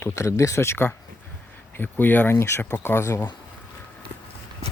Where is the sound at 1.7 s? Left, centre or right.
Left.